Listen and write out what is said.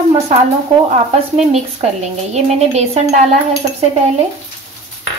मसालों को आपस में मिक्स कर लेंगे। ये मैंने बेसन डाला है सबसे पहले।